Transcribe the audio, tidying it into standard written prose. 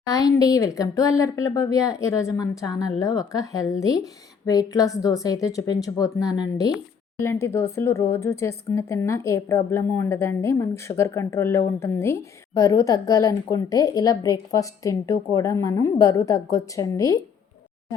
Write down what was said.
Hi అండి, welcome to Allaripilla భవ్య. ఈరోజు మన ఛానల్లో ఒక healthy weight loss dosa అయితే చూపించబోతున్నానండి. ఇలాంటి దోశలు రోజు చేసుకుని తిన్నా ఏ ప్రాబ్లము ఉండదండి. మనకి షుగర్ కంట్రోల్లో ఉంటుంది. బరువు తగ్గాలనుకుంటే ఇలా బ్రేక్ఫాస్ట్ తింటూ కూడా మనం బరువు తగ్గొచ్చండి.